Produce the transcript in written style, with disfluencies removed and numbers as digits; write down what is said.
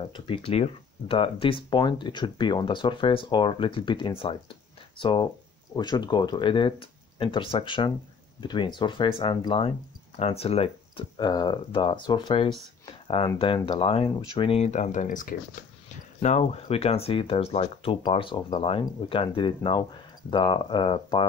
To be clear, this point, it should be on the surface or a little bit inside. So we should go to edit, intersection between surface and line, and select the surface and then the line which we need, and then escape. Now we can see there's like two parts of the line. We can delete now the